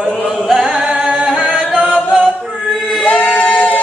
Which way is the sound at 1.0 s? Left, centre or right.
Centre.